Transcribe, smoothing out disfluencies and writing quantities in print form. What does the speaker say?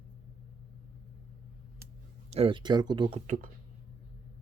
Evet, QR kodu okuttuk.